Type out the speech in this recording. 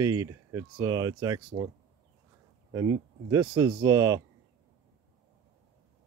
Feed. It's excellent. And this is